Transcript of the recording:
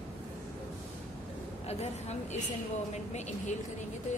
अगर हम इस एनवायरनमेंट में इनहेल करेंगे तो ये